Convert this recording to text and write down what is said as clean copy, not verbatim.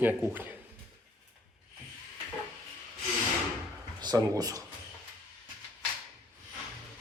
Кухня. Санвузол.